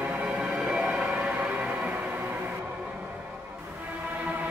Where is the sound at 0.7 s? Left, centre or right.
Centre.